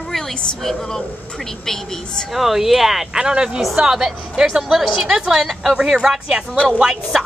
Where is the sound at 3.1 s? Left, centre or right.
Centre.